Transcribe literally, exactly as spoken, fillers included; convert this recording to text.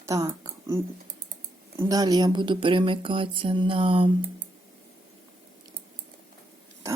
Так, м, далі я буду перемикатися на.